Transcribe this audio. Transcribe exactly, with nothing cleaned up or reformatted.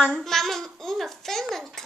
Mama, una filmen.